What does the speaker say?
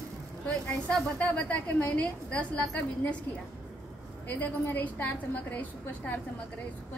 तो ऐसा बता बता के मैंने 10 लाख का बिजनेस किया। ये देखो, मेरे स्टार चमक रहे, सुपर स्टार चमक रहे, सुपर।